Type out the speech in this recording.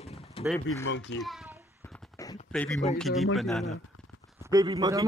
Baby monkey. Baby monkey need banana. Baby monkey.